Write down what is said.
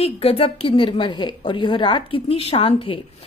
गजब की निर्मल है और यह रात कितनी शांत है।